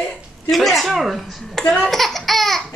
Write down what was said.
对不对？开窍了。再来。